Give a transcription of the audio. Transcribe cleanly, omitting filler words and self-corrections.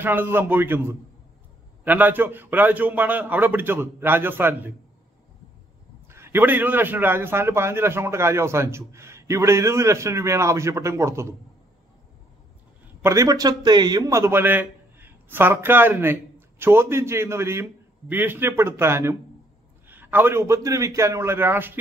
ഇത് സംഭവിക്കുന്നത്. ഒരാഴ്ച മുമ്പാണ് അവിടെ പിടിച്ചത് രാജസ്ഥാനിൽ. ഇവിടെ 20 ലക്ഷം രൂപ, രാജസ്ഥാനിൽ 15 ലക്ഷം കൊണ്ട് കാര്യം അവസാനിച്ചു. ഇവിടെ 20 ലക്ഷം രൂപയാണ് ആവശ്യപ്പെട്ടും കൊടുത്തത്. പ്രതിപക്ഷത്തെയും അതുപോലെ സർക്കാരിനെ ചോദ്യം ചെയ്യുന്നവരെയും ഭീഷണിപ്പെടുത്താനും അവരെ ഉപദ്രവിക്കാനുമുള്ള രാഷ്ട്രീയ